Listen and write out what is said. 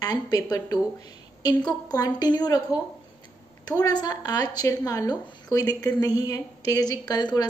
and paper 2, इनको continue रखो। थोड़ा सा आज चिल मार लो, कोई दिक्कत नहीं है, ठीक है जी। कल थोड़ा।